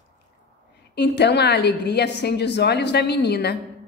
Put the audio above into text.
Então a alegria acende os olhos da menina.